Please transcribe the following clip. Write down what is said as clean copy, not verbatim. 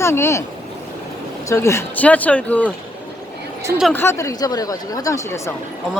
세상에 저기 지하철 그 충전 카드를 잊어버려가지고 화장실에서. 어머.